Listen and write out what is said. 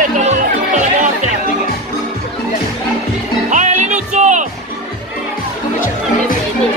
Allora, tutta la morte. Hai Linuzzo!